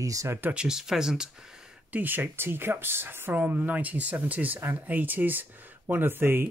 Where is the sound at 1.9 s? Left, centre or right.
Right.